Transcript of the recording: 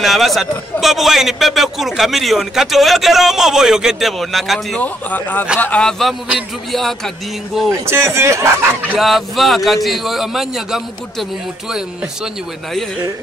Abasatu, Bobi Wine, Bebe Cool, Chameleone. Kati oyogera omu oba oyogedde bonna kati? Ono ava mu bintu bya kadingo. Yava kati amannya gamukutte mu mutwe, musonyiwe naye.